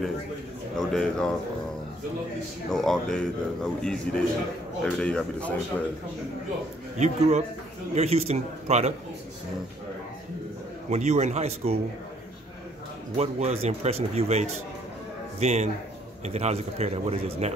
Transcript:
Day. No days off, no off days, no easy days. Every day you gotta be the same player. You grew up, you're a Houston product. When you were in high school, what was the impression of U of H then, and then how does it compare to what it is now?